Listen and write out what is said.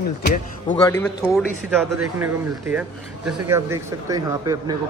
मिलती है वो गाड़ी में थोड़ी सी ज़्यादा देखने को मिलती है। जैसे कि आप देख सकते हो यहाँ पे अपने को।